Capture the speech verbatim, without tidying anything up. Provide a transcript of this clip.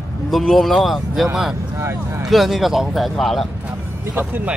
รวมๆแล้วอ่ะเยอะมาก ใช่ใช่ เครื่องนี่ก็สองแสนกว่าแล้ว ครับนี่ก็ขึ้นใหม่